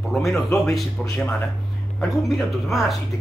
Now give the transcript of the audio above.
Por lo menos dos veces por semana, algún vino tomás y te